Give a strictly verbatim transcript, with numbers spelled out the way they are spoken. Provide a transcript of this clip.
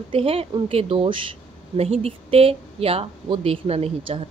हैं, उनके दोष नहीं दिखते या वो देखना नहीं चाहते।